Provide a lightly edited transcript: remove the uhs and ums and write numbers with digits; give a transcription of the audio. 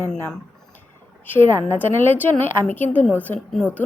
নাম। সেই রান্না চ্যানেলের জন্যই আমি কিন্তু নতুন নতুন।